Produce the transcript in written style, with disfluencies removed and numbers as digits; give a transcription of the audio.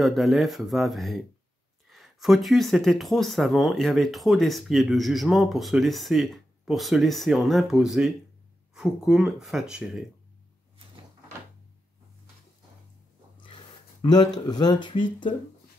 Aleph Vav He. Photius était trop savant et avait trop d'esprit et de jugement pour se laisser en imposer. Fucum facere. Note 28.